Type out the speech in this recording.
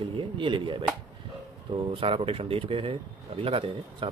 लिए ये ले लिया है भाई। तो सारा प्रोटेक्शन दे चुके हैं, अभी लगाते हैं।